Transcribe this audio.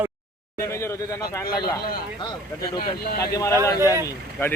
डॅमेजर होते, त्यांना फॅन लागला, त्यांच्या डोक्यात टाके मारायला आणले आम्ही गाडी.